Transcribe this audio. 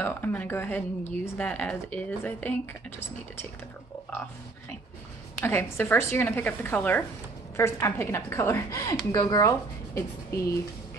I'm gonna go ahead and use that as is, I think. I just need to take the purple off. Okay, so first you're gonna pick up the color. First, I'm picking up the color Go Girl. It's the